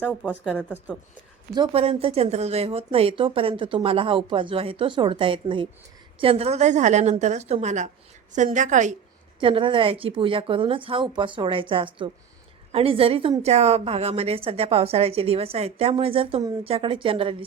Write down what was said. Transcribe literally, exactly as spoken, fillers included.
उपवास करत असतो. जोपर्यंत चंद्रोदय होत नाही तोपर्यंत तुम्हाला हा उपवास जो आहे तो सोडता येत नाही. चंद्रोदय झाल्यानंतरच तुम्हाला संध्याकाळी चंद्रोदयाची पूजा करूनच हा उपवास सोडायचा असतो. आणि जरी तुमच्या भागामध्ये सध्या पावसाळ्याचे दिवस आहेत, त्यामुळे जर तुमच्याकडे चंद्र.